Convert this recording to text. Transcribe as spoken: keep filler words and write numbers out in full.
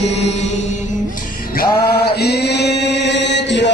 Nga it.